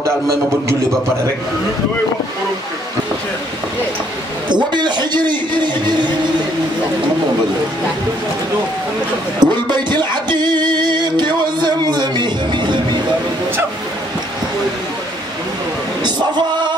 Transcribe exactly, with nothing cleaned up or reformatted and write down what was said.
Daal may ma bon julli ba pare rek. Wa bil hijri wal bayti al atiq wa zamzami. Safa.